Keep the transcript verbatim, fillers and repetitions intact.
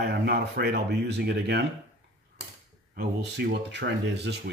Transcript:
I'm not afraid I'll be using it again. Uh, we'll see what the trend is this week.